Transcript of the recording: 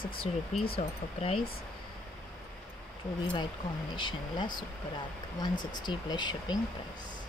₹60 offer price. Ruby white காம்பினேஷனில் சூப்பராக இருக்குது. 160 plus shipping price.